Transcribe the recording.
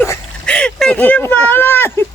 ในคลิปบ่าวล้าน